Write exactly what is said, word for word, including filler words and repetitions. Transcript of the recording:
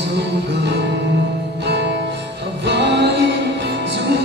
Avangin.